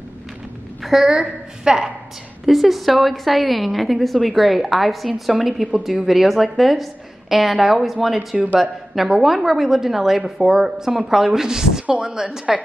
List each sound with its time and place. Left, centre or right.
0.9 s a woman's voice: centre
11.8 s a woman's voice: right